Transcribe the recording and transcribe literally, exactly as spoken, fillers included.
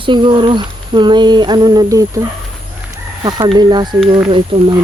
Siguro may ano na dito. Sa kabila siguro ito may.